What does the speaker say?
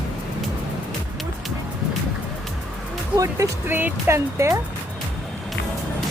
Food street ಅಂತೆ.